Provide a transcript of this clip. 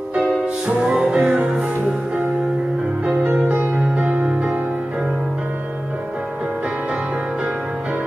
So beautiful.